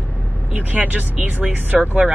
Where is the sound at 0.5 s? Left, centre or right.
Right.